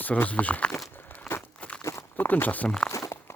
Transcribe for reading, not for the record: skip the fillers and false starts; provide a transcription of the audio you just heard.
Coraz wyżej. To tymczasem.